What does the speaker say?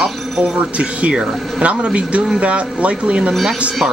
up over to here. And I'm going to be doing that likely in the next part.